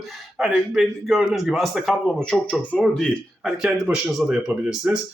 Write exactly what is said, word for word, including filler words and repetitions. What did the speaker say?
Hani gördüğünüz gibi aslında kablolama çok çok zor değil. Hani kendi başınıza da yapabilirsiniz.